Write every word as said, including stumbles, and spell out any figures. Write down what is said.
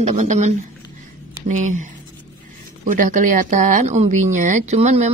Teman-teman. Nih, udah kelihatan umbinya, cuman memang.